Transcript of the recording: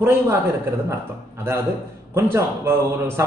குறைவாக இருக்கிறதுன்னு அர்த்தம். அதாவது கொஞ்சம் ஒரு